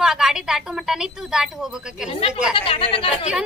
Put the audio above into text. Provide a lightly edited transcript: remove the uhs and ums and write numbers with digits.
ಆ ಗಾಡಿ ದಾಟು ಮಟ್ಟ ನಿಂತು ದಾಟಿ ಹೋಗ್ಬೇಕ ಕೆಲಸಕ್ಕೆ. ಪ್ರತಿಯೊಂದ್.